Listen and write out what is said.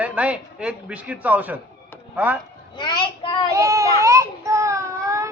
नाही, एक बिस्किटचं औषध. हा. नाही. एक, दोन.